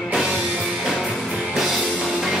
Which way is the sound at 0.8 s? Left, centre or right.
Centre.